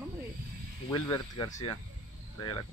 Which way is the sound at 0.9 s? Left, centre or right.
Centre.